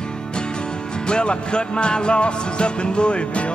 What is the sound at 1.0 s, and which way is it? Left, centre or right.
Music, left.